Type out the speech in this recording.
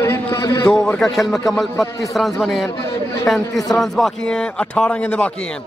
2 over का खेल मुकम्मल, 32 रन बने हैं, 35 रन बाकी हैं, 18 गेंदे बाकी हैं।